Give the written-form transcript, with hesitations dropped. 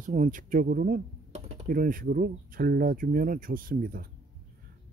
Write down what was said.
원칙적으로는 이런 식으로 잘라주면 좋습니다.